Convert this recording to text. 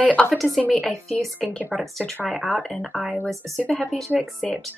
They offered to send me a few skincare products to try out and I was super happy to accept.